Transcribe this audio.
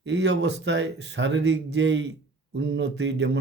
এই অবস্থায় শারীরিক যেই উন্নতি যেমন।